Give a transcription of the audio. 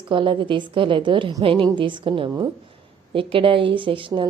తీసుకోలేదు, రిమైనింగ్ తీసుకున్నాము. ఇక్కడ ఈ సెక్షన్.